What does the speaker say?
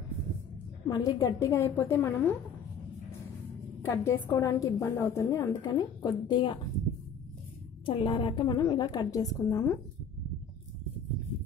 మళ్ళీ గట్టిగా అయిపోతే మనము కట్ చేసుకోవడానికి ఇబ్బంది అవుతుంది. అందుకని కొద్దిగా చల్లారాక మనం ఇలా కట్ చేసుకుందాము.